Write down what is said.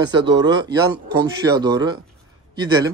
Doğru, yan komşuya doğru gidelim.